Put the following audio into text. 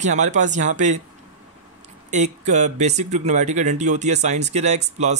कि हमारे पास यहाँ पे एक basic trigonometric identity होती है sine square x plus।